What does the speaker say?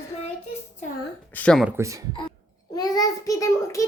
Знаєте що? Що, Маркусь? Ми зараз підемо у.